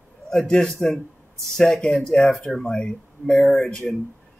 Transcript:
A distant second after my marriage and